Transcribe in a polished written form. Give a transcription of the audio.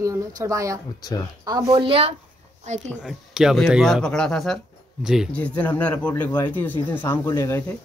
छुड़वाया। अच्छा, आप बोल लिया क्या बताइए आप? पकड़ा था सर जी। जिस दिन हमने रिपोर्ट लिखवाई थी उसी दिन शाम को ले गए थे।